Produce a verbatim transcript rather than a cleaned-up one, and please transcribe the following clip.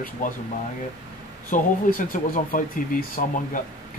Just wasn't buying it. So hopefully, since it was on FITE T V, someone got.